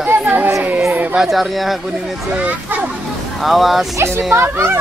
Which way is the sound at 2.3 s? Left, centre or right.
Right.